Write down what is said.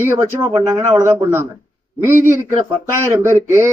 அதிகபட்சமா பண்ணாங்கன்னா அவ்வளவுதான் பண்ணுவாங்க. மீதி இருக்கிற 10,000 பேருக்கு.